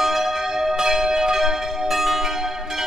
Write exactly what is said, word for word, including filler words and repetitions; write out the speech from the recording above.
(no speech)